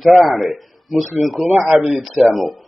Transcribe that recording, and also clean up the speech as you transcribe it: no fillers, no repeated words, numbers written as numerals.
Taane muslim kuma cabiidsamo.